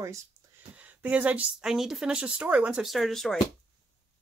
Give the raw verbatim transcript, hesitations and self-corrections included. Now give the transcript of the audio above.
Because I just, I need to finish a story once I've started a story.